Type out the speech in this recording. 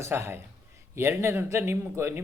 ಸಹಾಯ. ಎರಡನೇದಂತ ನಿಮ್ಮ.